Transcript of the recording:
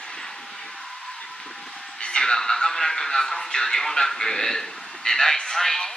実業団の中村君が今季の日本ランクで第3位。